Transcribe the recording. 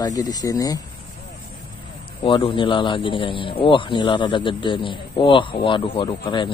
Lagi di sini. Waduh, nila lagi nih kayaknya. Wah, nila rada gede nih. Wah, waduh, waduh, keren.